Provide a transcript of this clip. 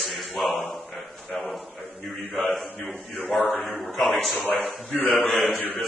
As well. And that one, I knew you guys, knew either Mark or you were coming, so I knew that related to your business.